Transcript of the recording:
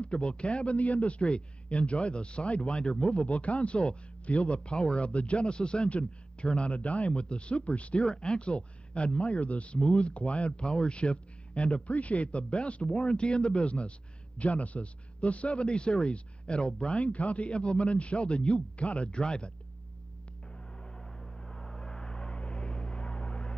Comfortable cab in the industry. Enjoy the Sidewinder movable console. Feel the power of the Genesis engine. Turn on a dime with the Super Steer axle. Admire the smooth, quiet power shift and appreciate the best warranty in the business. Genesis, the 70 Series at O'Brien County Implement in Sheldon. You gotta drive it.